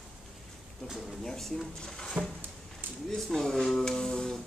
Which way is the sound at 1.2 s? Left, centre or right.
Centre.